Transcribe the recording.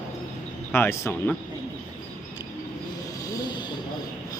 ఇస్తామన్నా.